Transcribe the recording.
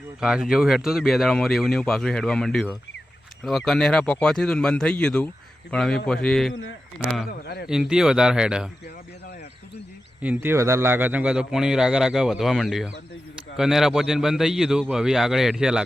ખાસ જેવું હેડતું હતું 2 દાડામાં એવું ને એવું પાછું હેડવા માંડ્યું હોય. એટલે કનેરા પકવાથી હતું ને બંધ થઈ ગયું હતું, પણ અમે પછી હા એનથી વધારે હેડ, એનથી વધારે લાગે છે કે તો પોણી રાગા રાગા વધવા માંડ્યું. કનેરા પહોંચીને બંધ થઈ ગયું હતું, પણ હવે આગળ હેડશે લાગે.